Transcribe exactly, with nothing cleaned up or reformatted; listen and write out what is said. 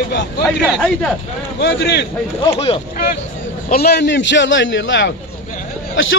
هيدا هيدا هيدا أخويا، الله يهني مشى، الله يهني، الله يعاون.